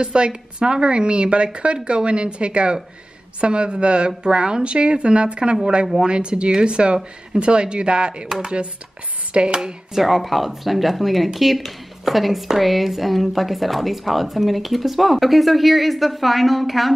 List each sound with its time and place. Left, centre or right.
0.0 s a woman's voice: right
9.3 s chopping: right
9.9 s a woman's voice: centre